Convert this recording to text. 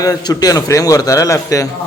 చుట్టూ ఏమైనా ఫ్రేమ్ కొడతారా లేకపోతే?